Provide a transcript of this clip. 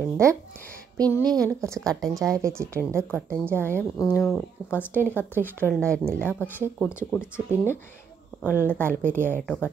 പിന്നെ ഞാൻ കുറച്ച് കട്ടൻ ചായ വെച്ചിട്ടുണ്ട്. കട്ടൻ ചായ ഫസ്റ്റ് എനിക്ക് അത്ര ഇഷ്ടമുണ്ടായിരുന്നില്ല. പക്ഷേ കുടിച്ച് കുടിച്ച് പിന്നെ വളരെ താല്പര്യമായിട്ടോ.